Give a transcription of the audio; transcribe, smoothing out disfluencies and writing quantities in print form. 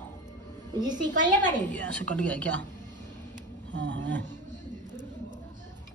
जिसे कर ले बड़े। ये ऐसे कट गया क्या? हाँ।